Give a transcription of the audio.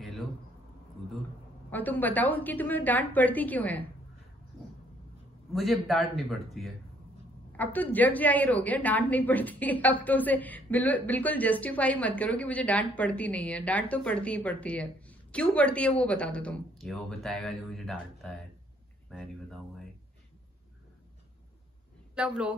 Hello उधर। और तुम बताओ कि तुम्हें डांट पड़ती क्यों है? मुझे डांट नहीं पड़ती है। अब तो जग जाहिर हो गया, डांट नहीं पड़ती। अब तो उसे बिल्कुल जस्टिफाई मत करो कि मुझे डांट पड़ती नहीं है। डांट तो पड़ती ही पड़ती है। क्यों पड़ती है वो बता दो तुम। ये वो बताएगा जो मुझे डांटता है, मैं नहीं बताऊंगा ये। व्लॉग।